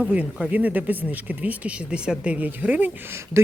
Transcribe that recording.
Новинка, він іде без знижки 269 гривень. До